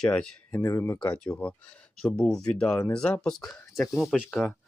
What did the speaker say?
І не вимикати його, щоб був віддалений запуск. Ця кнопочка.